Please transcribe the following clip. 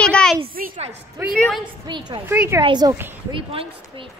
Guys. 3 tries. 3 points, 3 tries. 3 tries, okay. 3 points, 3.